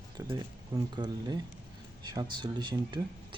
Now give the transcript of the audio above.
তাহলে গুণ করলে 47 ইন্টু।